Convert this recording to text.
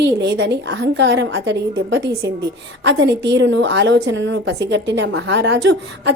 లేదని అహంకారం అతడి దెబ్బతీసింది. అతని తీరును, ఆలోచనను పసిగట్టిన మహారాజు.